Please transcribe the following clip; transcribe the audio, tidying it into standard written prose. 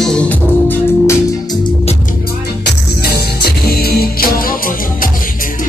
Take your hand.